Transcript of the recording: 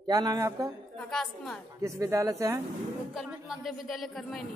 क्या नाम है आपका? आकाश कुमार। किस विद्यालय से हैं? उत्क्रमित मध्य विद्यालय करमैनी।